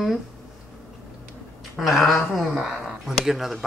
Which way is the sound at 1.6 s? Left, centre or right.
Centre.